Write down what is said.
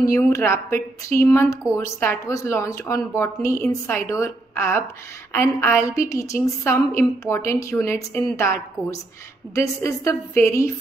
New rapid 3-month course that was launched on BotanyInsider app, and I'll be teaching some important units in that course. This is the very